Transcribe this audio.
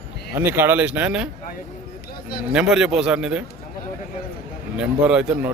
అన్ని కాడాలు వేసినాయా? నెంబర్ చెప్పు సార్ నీది. నెంబర్ అయితే.